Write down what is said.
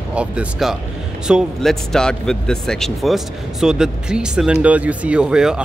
of this car. So let's start with this section first. So the three cylinders you see over here.